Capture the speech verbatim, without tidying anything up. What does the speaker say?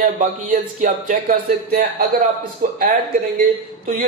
बाकी ये इसकी आप चेक कर सकते हैं। अगर आप इसको ऐड करेंगे तो ये।